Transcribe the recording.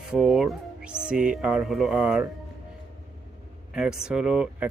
4 C, আর হলো আর, x হলো।